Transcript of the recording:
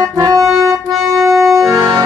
(no speech)